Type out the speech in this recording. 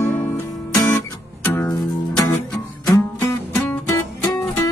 (no speech)